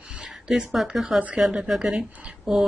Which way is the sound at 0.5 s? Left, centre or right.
Centre.